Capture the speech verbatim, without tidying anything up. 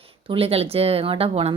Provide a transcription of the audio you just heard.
തുള്ളി കളിച്ച് എങ്ങോട്ടാണ് പോകണം.